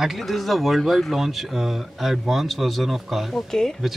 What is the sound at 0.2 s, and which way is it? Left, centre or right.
Speech, centre.